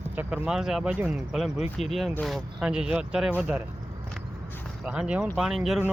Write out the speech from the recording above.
ચક્કર મારશે આ બાજુ ને, ભલે ભૂખી રહે ને તો સાંજે ચરે વધારે. તો સાંજે હું પાણીની જરૂર.